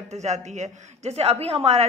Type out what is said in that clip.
जाती है। जैसे अभी हमारा।